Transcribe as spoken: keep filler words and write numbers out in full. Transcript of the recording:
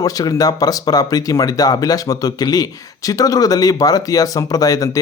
ವರ್ಷಗಳಿಂದ ಪರಸ್ಪರ ಪ್ರೀತಿ ಮಾಡಿದ್ದ ಅಭಿಲಾಷ್ ಮತ್ತು ಕೆಲ್ಲಿ ಚಿತ್ರದುರ್ಗದಲ್ಲಿ ಭಾರತೀಯ ಸಂಪ್ರದಾಯದಂತೆ.